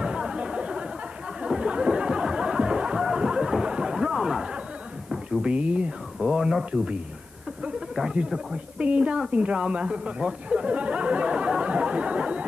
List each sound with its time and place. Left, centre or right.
0.0 s chatter: right
1.4 s a sound: centre
5.4 s speech: right
8.7 s speech: right